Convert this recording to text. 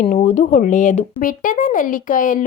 ತಿನ್ನುವುದು ಒಳ್ಳೆಯದು. ಬೆಟ್ಟದ ನಲ್ಲಿಕಾಯಲ್ಲಿ.